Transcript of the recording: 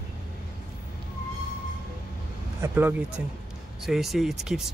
I plug it in. So you see it keeps.